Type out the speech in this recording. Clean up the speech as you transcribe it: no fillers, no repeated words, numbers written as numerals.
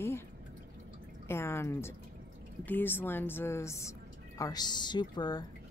And these lenses are super